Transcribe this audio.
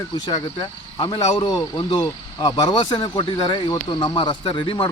ಖುಷಿ ಆಗುತ್ತೆ. ಆಮೇಲೆ ಅವರು ಒಂದು ಭರವಸೆನೇ ಕೊಟ್ಟಿದ್ದಾರೆ, ಇವತ್ತು ನಮ್ಮ ರಸ್ತೆ ರೆಡಿ.